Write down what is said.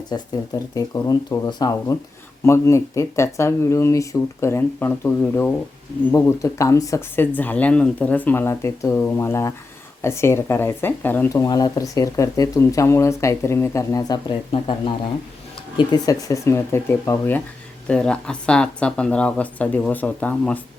असतील तर ते करून थोडंसं आवरून मग निघते. त्याचा व्हिडिओ मी शूट करेन, पण तो व्हिडिओ बघू, तर काम सक्सेस झाल्यानंतरच मला ते तुम्हाला शेअर करायचं आहे, कारण तुम्हाला तर शेअर करते, तुमच्यामुळंच काहीतरी मी करण्याचा प्रयत्न करणार आहे. किती सक्सेस मिळते ते पाहूया. तर असा आजचा 15 ऑगस्टचा दिवस होता, मस्त.